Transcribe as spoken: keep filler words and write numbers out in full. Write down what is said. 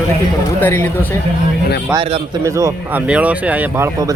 નથી પણ ઉતારી લીધો છે. અને બહાર આમ તમે જુઓ, આ મેળો છે, અહીંયા બાળકો બધા.